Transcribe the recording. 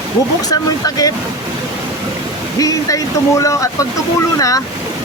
Bubuksan mo yung takip, hihintayin tumulo at pag tumulo na,